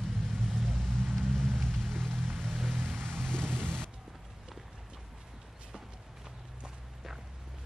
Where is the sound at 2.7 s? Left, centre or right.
Right.